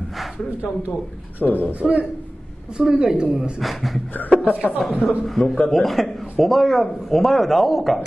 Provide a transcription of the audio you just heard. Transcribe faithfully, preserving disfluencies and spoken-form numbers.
それをちゃんと。そうそうそう。それそれがいいと思いますよ。乗っかって。お前お前はお前はラオウか。